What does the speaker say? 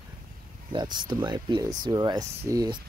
That's my place where I see